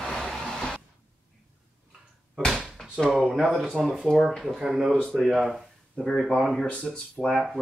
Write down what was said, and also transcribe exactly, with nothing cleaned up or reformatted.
Okay, so now that it's on the floor, you'll kind of notice the, uh, the very bottom here sits flat.